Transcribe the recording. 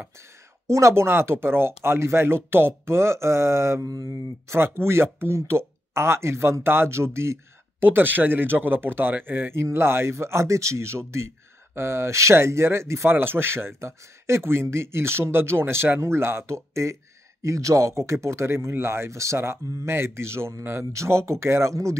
Un abbonato però a livello top, fra cui appunto ha il vantaggio di poter scegliere il gioco da portare in live, ha deciso di scegliere, di fare la sua scelta, e quindi il sondaggione si è annullato e il gioco che porteremo in live sarà Madison, gioco che era uno di